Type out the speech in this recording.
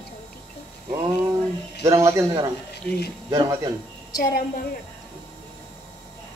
Jam 3. Oh, jarang latihan sekarang? Iya. Jarang latihan? Jarang banget.